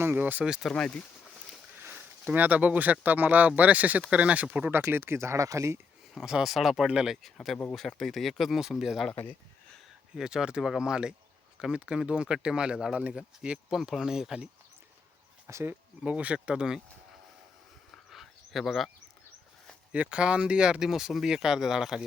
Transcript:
घेऊ सविस्तर माहिती. तुम्ही आता बघू शकता, मला बऱ्याचशा शेतकऱ्यांनी असे फोटो टाकलेत की झाडाखाली असा सडा पडलेला आहे. आता बघू शकता, इथं एकच मोसंबी आहे झाडाखाली. याच्यावरती बघा माल आहे, कमीत कमी 2 कट्टे माल आहे झाडाला निघाल, एक पण फळ नाही आहे खाली. असे बघू शकता तुम्ही. हे बघा, एखादी अर्धी मोसंबी एका अर्ध्या झाडाखाली.